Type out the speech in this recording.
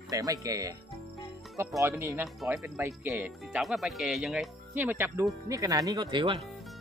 แต่ไม่แก่ ก็ปล่อยมันเองนะปล่อยเป็นใบแก่ถามว่าใบแก่ยังไงนี่มาจับดูนี่ขนาดนี้ก็ถือว่า